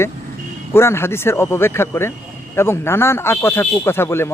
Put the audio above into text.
কোরআন হাদিসের অপব্যাখ্যা করে এবং নানান কথা কুকথা বলে।